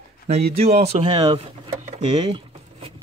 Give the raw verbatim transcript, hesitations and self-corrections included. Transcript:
Now you do also have a